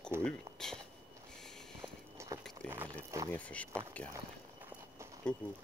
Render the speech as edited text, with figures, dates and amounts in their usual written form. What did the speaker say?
Gå ut. Och det är lite nedförsbacke här. Hoho.